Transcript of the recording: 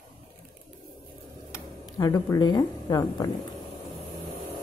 நடுப்புள்ளியை round பண்ணிக்கலாம்.